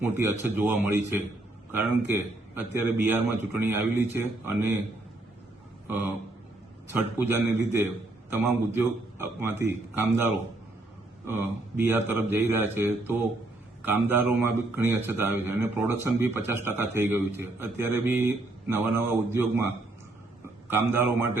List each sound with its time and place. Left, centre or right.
0.0 s a man's voice: centre
6.9 s a man's voice: centre